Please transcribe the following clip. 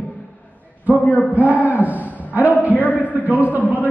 From your past. I don't care if it's the ghost of Mother.